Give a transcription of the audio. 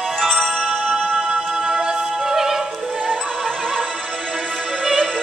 Let us speak.